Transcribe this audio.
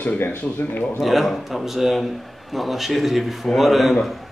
Against us, didn't he? What was that about? Yeah, that was not last year, the year before. Yeah,